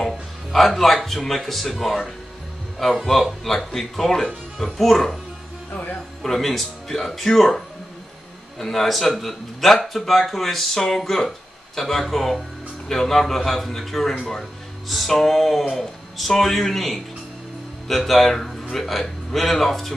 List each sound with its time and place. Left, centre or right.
0.0 s speech: centre
5.7 s speech: left
6.2 s a man's voice: centre